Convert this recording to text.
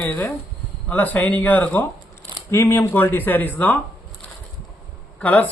இது நல்லா ஷைனிங்காக இருக்கும். ப்ரீமியம் குவாலிட்டி சாரீஸ் தான். கலர்ஸ்.